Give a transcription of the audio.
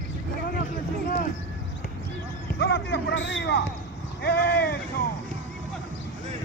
Te van a presionar. No la tires por arriba. Eso.